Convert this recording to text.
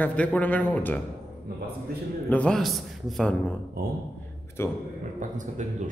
Ka vdekur Enver Hoxha. Në vaskë vdiq Enveri. Në vaskë, më thanë mua. Oh. Këtu. Pak s'ka vdekur në dush.